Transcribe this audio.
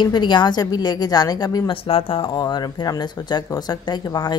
फिर यहाँ से भी लेके जाने का भी मसला था और फिर हमने सोचा कि हो सकता है कि वहाँ।